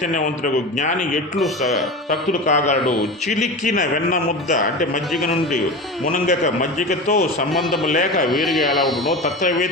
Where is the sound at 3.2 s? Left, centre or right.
Left.